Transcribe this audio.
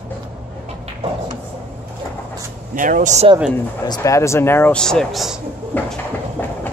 Narrow 7, as bad as a narrow 6.